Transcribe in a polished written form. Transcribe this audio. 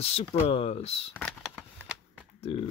Supras. Do.